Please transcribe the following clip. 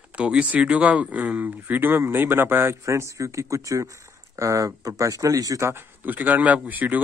तो इस वीडियो में नहीं बना पाया फ्रेंड्स, क्योंकि कुछ प्रोफेशनल इश्यू था, तो उसके कारण मैं आपको वीडियो।